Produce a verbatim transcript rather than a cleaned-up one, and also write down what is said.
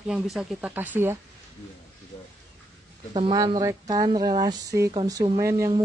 Yang bisa kita kasih ya. Iya, kita, kita Teman, rekan, relasi, konsumen yang.